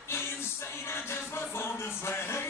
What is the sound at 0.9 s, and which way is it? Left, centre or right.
Music, left.